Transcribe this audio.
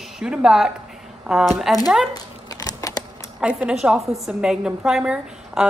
Shoot them back. And then I finish off with some Magnum primer.